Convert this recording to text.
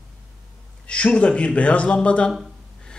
Şurada bir beyaz lambadan.